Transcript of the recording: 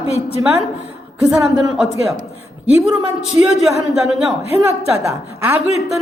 앞에 있지만 그 사람들은 어떻게 해요? 입으로만 주여 주여 하는 자는요, 행악자다. 악을